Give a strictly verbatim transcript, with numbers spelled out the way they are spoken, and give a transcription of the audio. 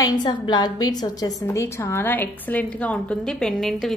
Lines of black beads వచ్చేసింది. చాలా ఎక్సలెంట్గా ఉంటుంది పెండెంట్.